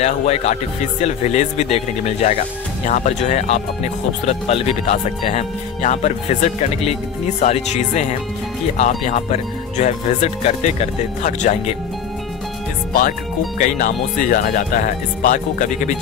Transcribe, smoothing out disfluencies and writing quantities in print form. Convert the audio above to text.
हुआ एक artificial village भी देखने को मिल जाएगा। यहाँ पर जो है आप अपने खूबसूरत पल भी बिता सकते हैं। यहाँ पर विजिट करने के लिए इतनी सारी चीज़ें हैं कि आप यहाँ पर जो है विजिट करते करते थक जाएंगे। इस पार्क को कई नामों से जाना जाता है। इस पार्क को कभी कभी